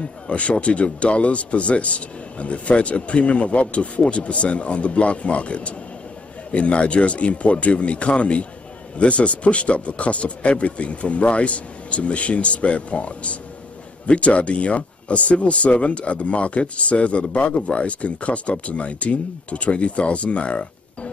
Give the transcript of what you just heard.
A shortage of dollars persists, and they fetch a premium of up to 40% on the black market. In Nigeria's import-driven economy, this has pushed up the cost of everything from rice to machine spare parts. Victor Adinya, a civil servant at the market, says that a bag of rice can cost up to 19 to 20,000 naira.